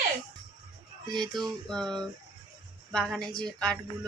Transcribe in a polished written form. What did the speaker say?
যেহেতু বাগানে যে কাঠগুলো।